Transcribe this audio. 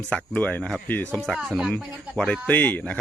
ศักดิ์ด้วยนะครับ พี่สมศักดิ์สนมวาไรตี้นะ